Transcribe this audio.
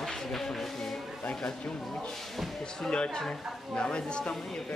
Esse gafanhoto, lá em casa tinha um monte. Os filhotes, né? Não, mas desse tamanho.